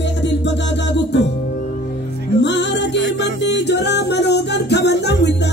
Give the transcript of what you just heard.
Adil bagagaa gukko maaragi manni joraa maloogan kaballan.